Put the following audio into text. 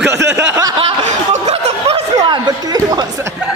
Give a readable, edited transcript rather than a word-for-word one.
Magpatapos man! Ba't kiwas?